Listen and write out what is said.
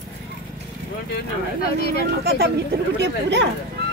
କଥା ଭିତରକୁ ଟିକେ ପୁରା।